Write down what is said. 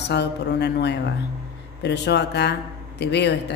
Por una nueva. Pero yo acá te veo.